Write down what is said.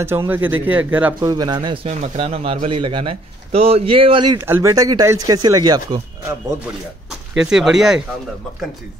चाहूँगा कि देखिए घर आपको भी बनाना है, उसमें मकराना मार्बल ही लगाना है। तो ये वाली अल्बेटा की टाइल्स कैसी लगी आपको? बहुत बढ़िया। कैसी है? बढ़िया है, शानदार, मक्खन चीज।